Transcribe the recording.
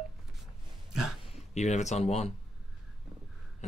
Even if it's on one.